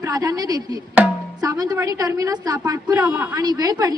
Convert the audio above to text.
प्राधान्य देतील. सावंतवाडी टर्मिनसचा पाठपुरावा आणि वेळ पडल्यास.